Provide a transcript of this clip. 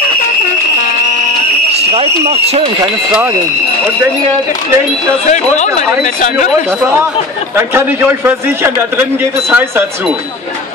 Streiten macht schön, keine Frage. Und wenn ihr denkt, dass es heute heiß für euch war, dann kann ich euch versichern, da drinnen geht es heißer zu.